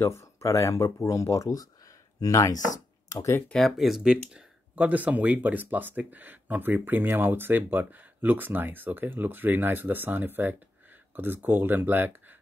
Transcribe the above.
Of Prada Amber Pour Homme bottles. Nice. Okay, cap is bit got this some weight, but it's plastic, not very premium I would say, but looks nice. Okay, looks really nice with the sun effect. Got this gold and black.